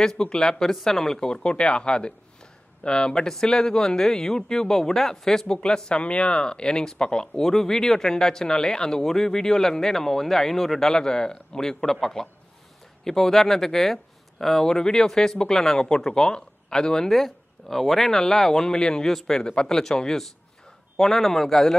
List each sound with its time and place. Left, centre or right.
0.0 s speech: centre
1.2 s speech: left
5.6 s speech: left
17.1 s speech: centre
18.7 s speech: left
19.0 s speech: centre